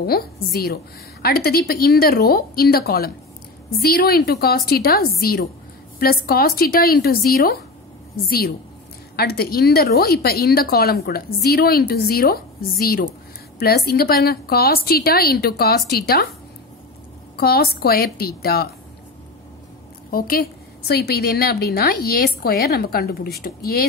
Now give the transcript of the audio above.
0. அடுத்தது இப்போ இந்த ரோ இந்த column 0 into cos theta 0 plus cos theta into 0 0. அடுத்து இந்த ரோ இப்போ இந்த காலம் கூட 0 into 0 0 plus இங்க பாருங்க cos theta into cos theta cos square theta. Okay, so இப்போ இது என்ன அப்படின்னா a square நம்ம கண்டுபிடிச்சிட்டோம். A.